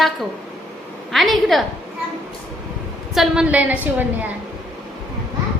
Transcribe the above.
दाखव आणि इकडं चल म्हणलंय ना शिवण्या.